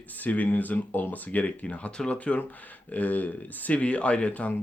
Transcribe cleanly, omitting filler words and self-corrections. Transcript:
CV'nizin olması gerektiğini hatırlatıyorum. CV'yi ayrıyeten.